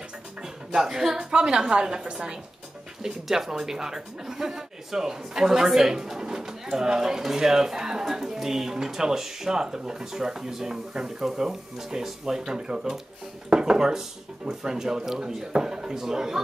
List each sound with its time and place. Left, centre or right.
0.4 s speech: centre